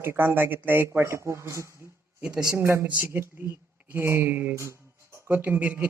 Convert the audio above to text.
कांदा घेतला, एक वाटी कोबी घेतली, इथं शिमला मिरची घेतली, हे कोथिंबीर घेतली.